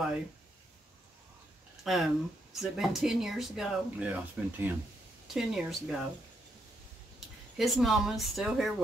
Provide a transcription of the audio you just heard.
Has it been 10 years ago? Yeah, it's been 10. 10 years ago. His mama's still here.